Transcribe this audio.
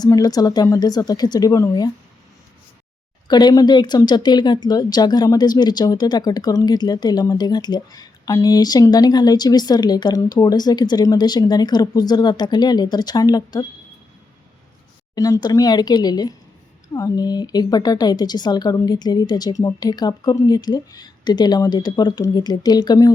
म्हटलं चला त्यामध्येच आता खिचडी बनवूया. कढईमध्ये एक चमचा तेल घातलं. ज्या घरामध्येच मिरच्या होत्या त्या कट करून घेतल्या, तेलामध्ये घातल्या आणि शेंगदाणे घालायचे विसरले, कारण थोडंसं खिचडीमध्ये शेंगदाणे खरपूस जर दाताखाली आले तर छान लागतात. नंतर मी ॲड केलेले. आणि एक बटाटा आहे, त्याची साल काढून घेतलेली, त्याचे एक मोठे काप करून घेतले, ते तेलामध्ये ते परतून घेतले. तेल कमी.